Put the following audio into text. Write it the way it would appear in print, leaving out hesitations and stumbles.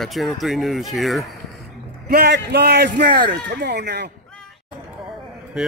Got Channel 3 News here. Black Lives Matter. Come on now.